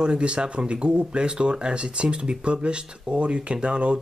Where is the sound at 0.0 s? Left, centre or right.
Right.